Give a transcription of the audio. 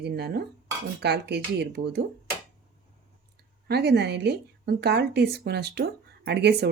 ನಾನು ಒಂದು 1/4 kg ಇರ್ಬೋದು. ಹಾಗೆ ನಾನಿಲ್ಲಿ ಒಂದು 1/4 ಟೀ ಸ್ಪೂನಷ್ಟು ಅಡುಗೆ ಸೋಡಾ.